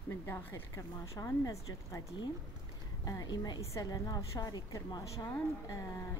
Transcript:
من داخل کرماشان، مسجد قديم. ئیمە ئیسە لە ناو شاری کرماشان.